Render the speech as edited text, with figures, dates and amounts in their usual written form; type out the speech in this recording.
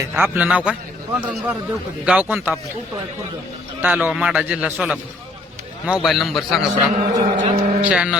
आपलं नाव काय? पांडुरंग भारत देवकते. गाव कोणतं आपलं? उपळाई खुर्द. तालुका माढा, जिल्हा सोलापूर. मोबाईल नंबर सांगा बरं. 96.